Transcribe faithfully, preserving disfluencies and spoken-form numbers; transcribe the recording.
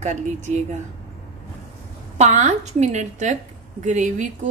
कर लीजिएगा। पाँच मिनट तक ग्रेवी को।